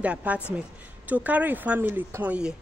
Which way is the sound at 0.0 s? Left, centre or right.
Centre.